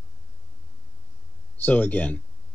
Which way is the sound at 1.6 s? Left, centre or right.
Left.